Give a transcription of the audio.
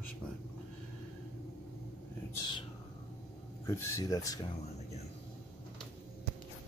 But it's good to see that skyline again.